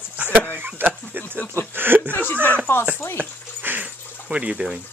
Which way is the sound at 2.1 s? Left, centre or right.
Left.